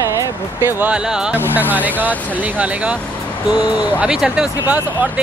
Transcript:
है भुट्टे वाला, भुट्टा खाने का, छलनी खाने का। तो अभी चलते हैं उसके पास और।